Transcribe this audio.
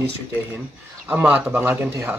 Ministry te hin, ama tabanga genthei